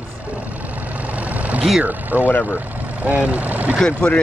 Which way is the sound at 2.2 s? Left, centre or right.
Left.